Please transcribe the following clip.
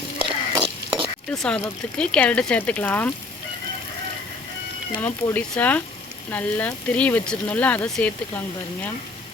சாதத்துக்கு கேரட்டு சேர்த்துக்கலாம். நம்ம பொடிசாக நல்லா திரி வச்சுருந்தோம்ல, அதை சேர்த்துக்கலாங்க பாருங்க.